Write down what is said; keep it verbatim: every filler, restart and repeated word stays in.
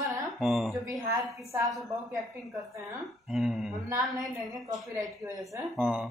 हाँ। जो बिहार की सास और बहू की एक्टिंग करते हैं, हम्म। हम नाम नहीं लेंगे कॉपीराइट की वजह से। हाँ।